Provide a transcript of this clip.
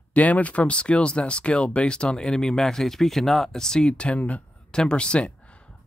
Damage from skills that scale based on enemy max HP cannot exceed 10%.